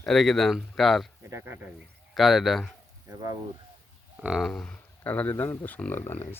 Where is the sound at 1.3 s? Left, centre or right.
Right.